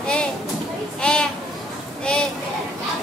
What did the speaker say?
E E E.